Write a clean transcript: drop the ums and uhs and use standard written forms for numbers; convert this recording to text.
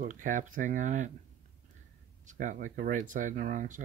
Little cap thing on it. It's got like a right side and a wrong side.